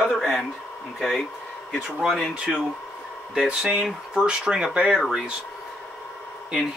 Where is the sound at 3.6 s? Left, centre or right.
Centre.